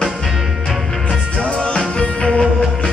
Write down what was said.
It's dark before.